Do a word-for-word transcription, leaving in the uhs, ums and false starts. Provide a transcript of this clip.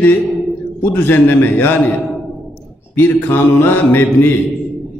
Bu düzenleme, yani bir kanuna mebni.